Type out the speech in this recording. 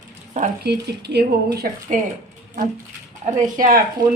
सारखी चिक्की होऊ शकते. रेषा आखून.